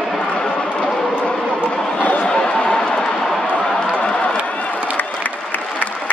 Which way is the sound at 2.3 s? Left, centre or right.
Left.